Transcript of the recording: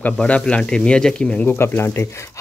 का बड़ा प्लांट है, मियाजाकी मैंगो का प्लांट है।